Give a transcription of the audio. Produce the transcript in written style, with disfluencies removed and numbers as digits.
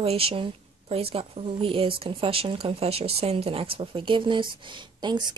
Praise God for who He is. Confession, confess your sins and ask for forgiveness. Thanksgiving.